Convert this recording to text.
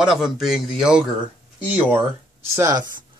One of them being the ogre, Eeyore, Seth.